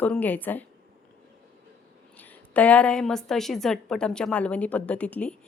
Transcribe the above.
करून घ्यायचं आहे. तयार आहे मस्त अशी झटपट आमच्या मालवणी पद्धतीतली.